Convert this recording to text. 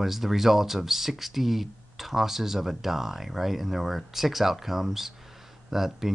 Was the results of 60 tosses of a die, right? And there were 6 outcomes, that being